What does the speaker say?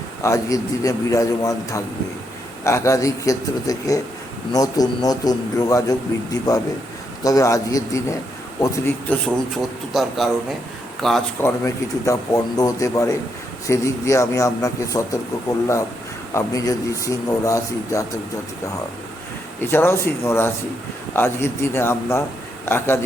আজকের দিনে বিরাজমান থাকবে। একাধিক ক্ষেত্র থেকে নতুন নতুন যোগাযোগ বৃদ্ধি পাবে। তবে আজকের দিনে অতিরিক্ত শত্রুতার কারণে কাজকর্মে কিছুটা পণ্ড হতে পারে, সেদিক দিয়ে আমি আপনাকে সতর্ক করলাম, আপনি যদি সিংহ রাশির জাতক জাতিকা হন। এছাড়াও সিংহ রাশি আজকের দিনে আপনার একাধিক।